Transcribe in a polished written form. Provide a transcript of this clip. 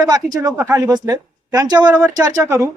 बाकीचे लोक खाली बसले, त्यांच्याबरोबर चर्चा करू.